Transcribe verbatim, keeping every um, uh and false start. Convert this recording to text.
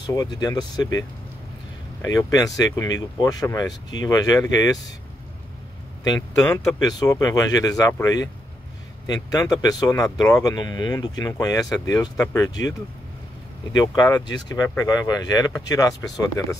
De dentro da C C B. Aí eu pensei comigo, poxa, mas que evangelho que é esse? Tem tanta pessoa para evangelizar por aí. Tem tanta pessoa na droga no mundo que não conhece a Deus, que está perdido. E daí o cara diz que vai pregar o evangelho para tirar as pessoas dentro da